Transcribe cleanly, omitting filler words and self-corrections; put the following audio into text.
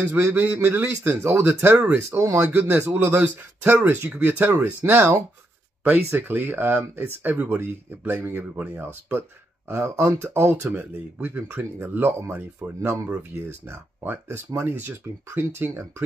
Middle Easterns. Oh, the terrorists. Oh my goodness, all of those terrorists. You could be a terrorist. Now, basically, it's everybody blaming everybody else. But ultimately, we've been printing a lot of money for a number of years now, right? This money has just been printing and printing.